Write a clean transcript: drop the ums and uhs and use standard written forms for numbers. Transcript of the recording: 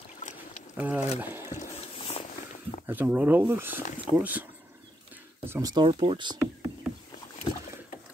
I have some rod holders, of course, some starports.